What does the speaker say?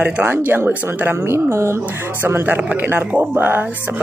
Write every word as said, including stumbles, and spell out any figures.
Telanjang, baik sementara minum, sementara pakai narkoba.